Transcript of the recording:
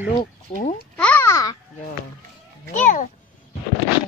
Look, oh. Ah. Yo. Two.